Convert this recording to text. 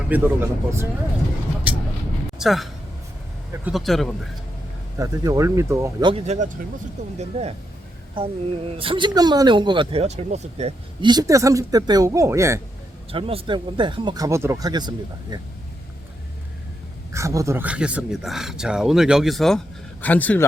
월미도로 가는 버스. 자, 구독자 여러분들, 자, 드디어 월미도. 여기 제가 젊었을 때 온 데인데 한 30년 만에 온 것 같아요. 젊었을 때 20대 30대 때 오고, 예, 젊었을 때 온 건데 한번 가보도록 하겠습니다. 예, 가보도록 하겠습니다. 자, 오늘 여기서 관측을.